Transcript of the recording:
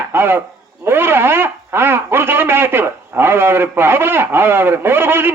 ಹೌದು. ಮೂರ ಗುರುಜಿಯವರು ಮ್ಯಾಲ ಐತಿವ. ಹೌದೌದ್ರಿಪ್ಪ. ಹೌದಲ್ಲ? ಹೌದೌದ್ರಿ. ಮೂರು ಗುರುಜಿ.